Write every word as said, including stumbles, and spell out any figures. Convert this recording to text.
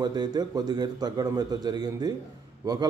అయితే కొద్దిగా అయితే తగ్గడం అయితే జరిగింది. ఒక.